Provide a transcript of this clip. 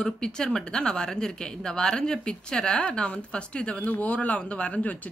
ஒரு பிக்சர் மட்டும் தான் நான் வரைஞ்சிருக்கேன். இந்த வரைஞ்ச பிக்சரை நான் வந்து ஃபஸ்ட்டு இதை வந்து ஓரலாக வந்து வரைஞ்சி வச்சுட்டு.